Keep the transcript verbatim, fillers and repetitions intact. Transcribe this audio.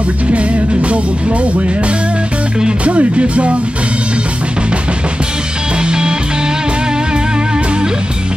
Garbage can is overflowing. Come here, guitar.